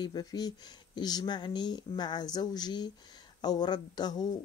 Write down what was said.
ريب فيه، اجمعني مع زوجي أو رده.